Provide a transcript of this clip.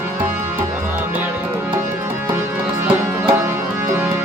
(no speech)